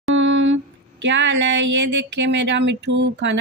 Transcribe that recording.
क्या हाल है? ये देखे मेरा मिट्ठू खाना।